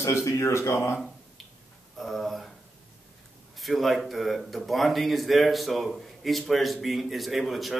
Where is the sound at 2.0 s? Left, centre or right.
Centre.